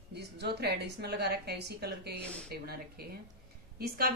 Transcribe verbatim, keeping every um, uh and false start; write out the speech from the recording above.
जिस जो थ्रेड इसमें लगा रखा है इसी कलर के ये बुट्टे बना रखे हैं। इसका।